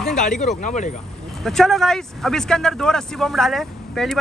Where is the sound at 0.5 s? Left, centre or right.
Left.